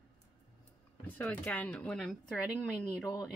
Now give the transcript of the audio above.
So again, when I'm threading my needle